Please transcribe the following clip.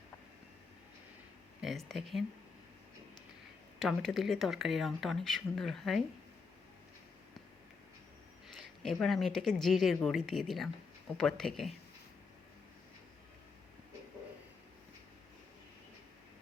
বেশ দেখেন, টমেটো দিলে তরকারির রঙটা অনেক সুন্দর হয়। এবার আমি এটাকে জিরের গুঁড়ি দিয়ে দিলাম উপর থেকে।